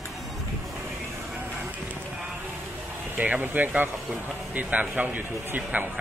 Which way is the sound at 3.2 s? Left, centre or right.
Right.